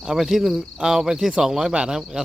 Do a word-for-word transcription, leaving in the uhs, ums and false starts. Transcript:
เอาไปที่หนึ่งเอาไปที่สองร้อยบาทนะครับ